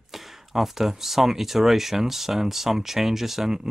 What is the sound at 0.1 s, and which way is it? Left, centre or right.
Speech, centre.